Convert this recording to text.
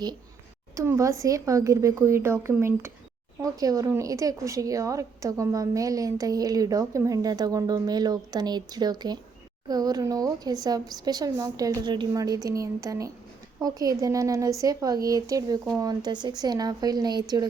ತುಂಬ ಸೇಫ್ ಆಗಿರಬೇಕು ಈ ಡಾಕ್ಯುಮೆಂಟ್. ಓಕೆ ವರುಣ್, ಇದೇ ಖುಷಿಗೆ ಆರಕ್ಕೆ ತಗೊಂಬ ಮೇಲೆ ಅಂತ ಹೇಳಿ ಡಾಕ್ಯುಮೆಂಟ್ನ ತಗೊಂಡು ಮೇಲೆ ಹೋಗ್ತಾನೆ ಎತ್ತಿಡೋಕೆ. Varun, okay sir, special mocktail ready ಮಾಡಿದ್ದೀನಿ ಅಂತಾನೆ. ಓಕೆ, ಇದನ್ನು ನಾನು ಸೇಫಾಗಿ ಎತ್ತಿಡಬೇಕು ಅಂತ ಸಕ್ಸೇನಾ ಫೈಲ್ನ ಎತ್ತಿಡೋಕೆ.